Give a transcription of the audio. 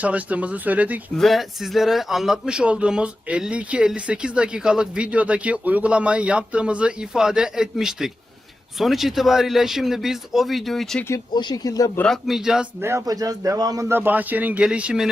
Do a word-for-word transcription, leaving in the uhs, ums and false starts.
Çalıştığımızı söyledik ve sizlere anlatmış olduğumuz elli iki elli sekiz dakikalık videodaki uygulamayı yaptığımızı ifade etmiştik. Sonuç itibariyle şimdi biz o videoyu çekip o şekilde bırakmayacağız. Ne yapacağız? Devamında bahçenin gelişimini